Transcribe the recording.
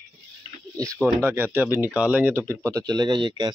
इसको अंडा कहते हैं। अभी निकालेंगे तो फिर पता चलेगा ये कैसे।